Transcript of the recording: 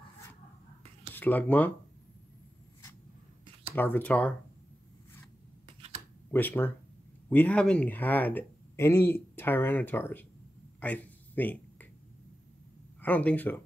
Slugma, Larvitar, Whismur. We haven't had any Tyranitars, I think. I don't think so.